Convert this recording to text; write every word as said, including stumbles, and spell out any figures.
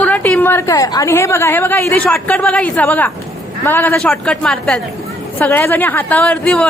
पूर्ण team work आहे. आणि हे बघा, हे बघा, इथे शॉर्टकट बघा हिचा, बघा बघा कसा शॉर्टकट मारतात सगळ्या जणी हातावरती.